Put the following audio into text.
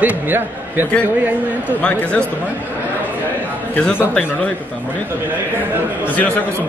Sí, mira, fíjate que hoy hay un evento. Mae, ¿qué es esto, mae? ¿Qué es esto tan tecnológico, tan bonito? Es que no estoy acostumbrado.